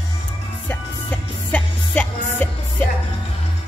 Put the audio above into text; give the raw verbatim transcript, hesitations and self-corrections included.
Sa, sa, sa, sa, sa, sa.